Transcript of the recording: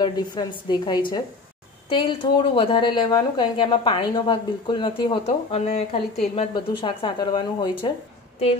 Difference દેખાય છે. તેલ થોડું વધારે લેવાનું, કારણ કે આમાં પાણીનો ભાગ બિલકુલ નથી હોતો અને ખાલી તેલમાં જ બધું શાક સાંતળવાનું હોય છે. તેલ.